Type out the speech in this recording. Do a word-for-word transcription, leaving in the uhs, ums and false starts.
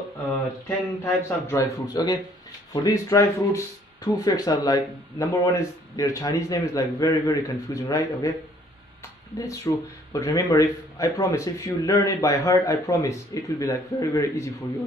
Uh, ten types of dry fruits. Okay, for these dry fruits, two facts are like, number one is their Chinese name is like very very confusing, right? Okay, that's true. But remember, if I promise, if you learn it by heart, I promise it will be like very very easy for you.